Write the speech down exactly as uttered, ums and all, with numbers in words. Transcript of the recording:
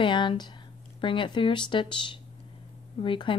Band, bring it through your stitch, reclaim.